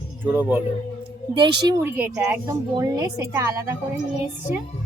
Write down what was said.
জোরে বলো। দেশি মুরগি, এটা একদম বোনলেস, এটা আলাদা করে নিয়ে এসছে।